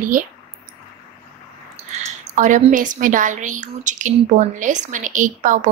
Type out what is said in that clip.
लिए। और अब मैं इसमें डाल रही हूँ चिकन बोनलेस। मैंने एक पाव।